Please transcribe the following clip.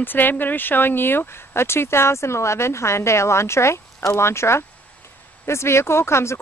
Today I'm going to be showing you a 2011 Hyundai Elantra. This vehicle comes